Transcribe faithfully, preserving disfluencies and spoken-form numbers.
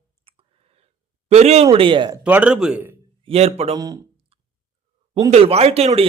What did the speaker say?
பெரியோருடைய தொடர்பு ஏற்படும். உங்கள் வாழ்க்கையினுடைய.